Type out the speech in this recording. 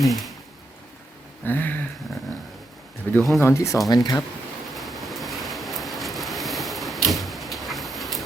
เดี๋ยวไปดูห้องนอนที่สองกันครับ